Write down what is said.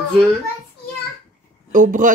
Au bras.